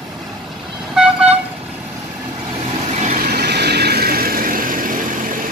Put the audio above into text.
(no speech)